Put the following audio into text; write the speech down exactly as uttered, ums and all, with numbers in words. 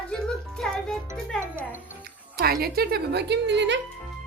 Acılık terletti beni. Terletir tabii. Bakayım diline.